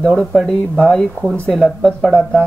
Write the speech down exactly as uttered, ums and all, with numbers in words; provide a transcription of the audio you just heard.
दौड़ पड़ी। भाई खून से लथपथ पड़ा था।